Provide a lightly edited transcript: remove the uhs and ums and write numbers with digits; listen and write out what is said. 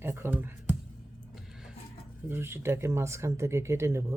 এখন রুটিটাকে মাঝখান থেকে কেটে নেব।